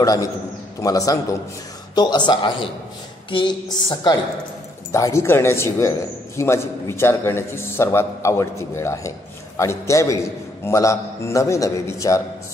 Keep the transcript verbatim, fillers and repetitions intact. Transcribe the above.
मी तुम तुम्हाला सांगतो तो असा आहे की सकाळी दाढी करण्याची वेळ ही माझी विचार करण्याची सर्वात आवडती वेळ आहे आणि त्यावेळी मला नवे नवे विचार.